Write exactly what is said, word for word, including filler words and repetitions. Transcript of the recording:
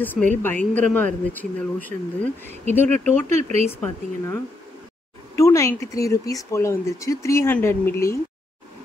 Smell பயங்கரமாக இருந்துச்சு இந்த லோஷன். இதோட டோட்டல் ப்ரைஸ் பார்த்தீங்கன்னா two ninety three rupees போல் வந்துச்சு. Three hundred milli.